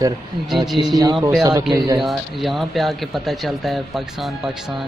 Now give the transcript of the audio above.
जी, यहाँ पे आके पता चलता है पाकिस्तान।